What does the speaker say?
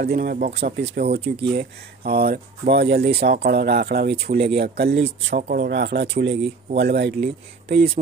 दिनों में box office पे हो चुकी है और बहुत जल्दी 100 करोड़ का आंकड़ा भी छू लेगी। कल ही 100 करोड़ का आंकड़ा छू लेगी वर्ल्ड वाइडली। तो इस।